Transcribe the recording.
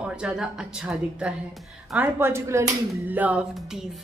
और ज़्यादा अच्छा दिखता है। I particularly love these.